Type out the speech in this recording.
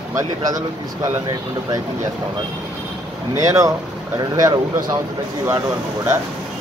మళ్ళీ ప్రజలకు తీసుకోవాలనేటువంటి ప్రయత్నం చేస్తూ ఉన్నారు. నేను 2001 సంవత్సరం నుంచి ఈ వాటి వరకు కూడా.